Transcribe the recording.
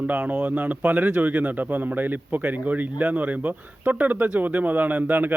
കൊണ്ടാണോ എന്നാണ് പലരും ചോദിക്കുന്നത് കേട്ടോ. അപ്പോൾ നമ്മുടെ കയ്യിൽ ഇപ്പോൾ കരിങ്കോഴി ഇല്ല എന്ന് പറയുമ്പോൾ തൊട്ടടുത്ത ചോദ്യം അതാണ്, എന്താണ്